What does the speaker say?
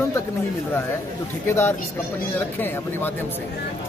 तक नहीं मिल रहा है जो ठेकेदार इस कंपनी ने रखे हैं अपने माध्यम से।